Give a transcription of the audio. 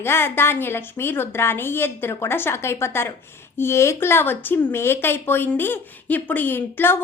ధాన్యలక్ష్మి, రుద్రాని ఇద్దరు కూడా షాక్ అయిపోతారు. ఏకులా వచ్చి మేకైపోయింది. ఇప్పుడు ఇంట్లో.